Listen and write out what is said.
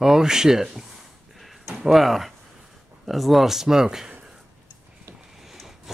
Oh shit. Wow. That's a lot of smoke.